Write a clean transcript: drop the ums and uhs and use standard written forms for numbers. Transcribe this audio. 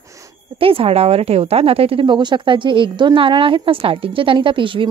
ते झाडावर ठेवतात. आता इथे तुम्ही बघू शकता, जे एक दोन नारळ आहेत ना स्टार्टिंगचे, त्यांनी त्या पिशवी.